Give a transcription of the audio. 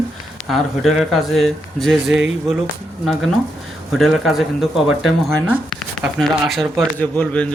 আর হোটেলের কাজে যে যেই বলুক না কেন, হোটেলের কাজে কিন্তু ওভারটাইম হয় না। আপনারা আসার পরে যে বলবেন।